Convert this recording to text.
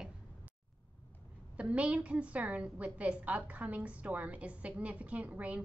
The main concern with this upcoming storm is significant rain.